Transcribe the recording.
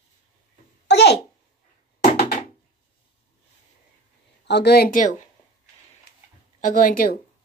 Okay. I'll go and do.